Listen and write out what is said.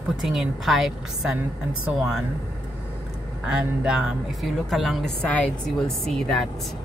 Putting in pipes and so on. And if you look along the sides, you will see that